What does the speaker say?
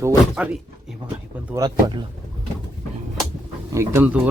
तो अरे हे बघा, हे पण जोरात पडलं एकदम जोरात.